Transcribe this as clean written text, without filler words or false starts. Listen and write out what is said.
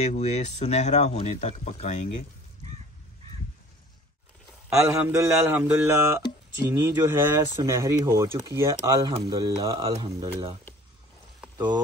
हुए सुनहरा होने तक पकाएंगे। अल्हम्दुलिल्लाह अल्हम्दुलिल्लाह चीनी जो है सुनहरी हो चुकी है, अल्हम्दुलिल्लाह अल्हम्दुलिल्लाह। तो।